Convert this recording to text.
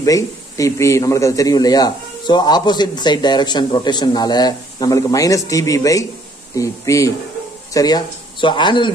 By DP நம்மளுக்கு அது தெரியும் இல்லையா? So opposite side direction ரொட்டேஷன்னால நம்மளுக்கு minus DP by DP, சரியா? So annual.